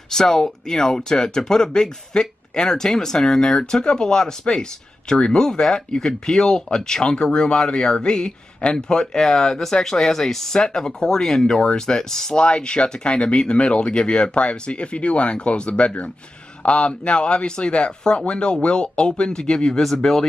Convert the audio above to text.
So, you know, to put a big, thick entertainment center in there, it took up a lot of space. To remove that, you could peel a chunk of room out of the RV and put, this actually has a set of accordion doors that slide shut to kind of meet in the middle to give you privacy if you do want to enclose the bedroom. Now, obviously, that front window will open to give you visibility.